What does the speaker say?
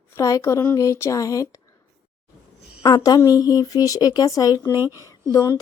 Fry करून घ्यायचे आहेत. आता मी ही फिश एका साईडने 2.